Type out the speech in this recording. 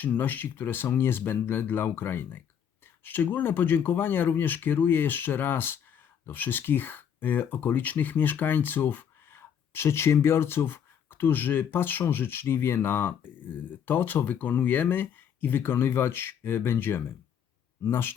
Czynności, które są niezbędne dla Ukrainek. Szczególne podziękowania również kieruję jeszcze raz do wszystkich okolicznych mieszkańców, przedsiębiorców, którzy patrzą życzliwie na to, co wykonujemy i wykonywać będziemy. Nasz